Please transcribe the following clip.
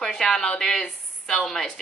Course, y'all know there's so much.